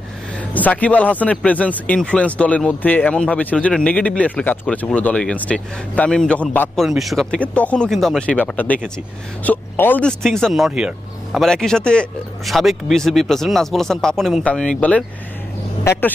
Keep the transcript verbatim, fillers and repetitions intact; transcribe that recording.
সাকিব আল হাসানের presence, influence দলের মধ্যে এমনভাবে ছিল যেটা নেগেটিভলি আসলে কাজ করেছে পুরো দলের এগেনস্টে। তামিম যখন বাদ পড়েন বিশ্বকাপ থেকে, তখনও কিন্তু আমরা সেই ব্যাপারটা দেখেছি। So all this things are not here. আবার একই সাথে সাবেক বিসিবি প্রেসিডেন্ট নাজমুল হাসান পাপন এবং তামিম ইকবালের একটা।